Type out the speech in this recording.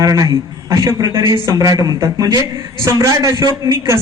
नाही. अशा प्रकारे हे सम्राट म्हणतात. म्हणजे सम्राट अशोक मी.